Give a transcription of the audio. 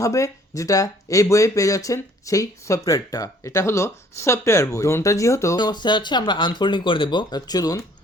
হবে, যেটা এই বইয়ে পেয়ে যাচ্ছেন সেই সফটওয়্যারটা। এটা হলো সফটওয়্যার বই। ড্রোনটা যেহেতু অবস্থায় আছে, আমরা আনফোল্ডিং করে দেবো। চলুন।